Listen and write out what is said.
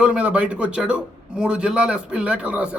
మీద బయటకు వచ్చాడు. 3 జిల్లాల ఎస్పీ లేఖలు రాశారు.